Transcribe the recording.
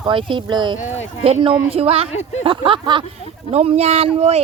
ปล่อยคลิปเลย เออใช่ เห็นนมชิวะ นมยานเว้ย